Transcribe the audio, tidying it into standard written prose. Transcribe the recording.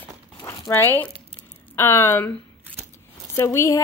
Right? So we